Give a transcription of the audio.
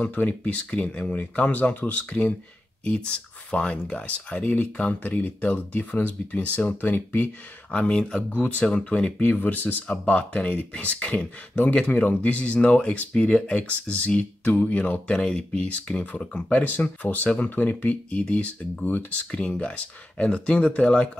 720p screen, and when it comes down to the screen, it's fine, guys. I really can't really tell the difference between 720p, I mean a good 720p versus a bad 1080p screen. Don't get me wrong, this is no Xperia XZ2, you know, 1080p screen for a comparison. For 720p, it is a good screen, guys. And the thing that I like